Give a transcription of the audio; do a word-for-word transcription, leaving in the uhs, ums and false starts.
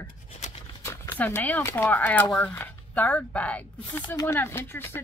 So now for our third bag. This is the one I'm interested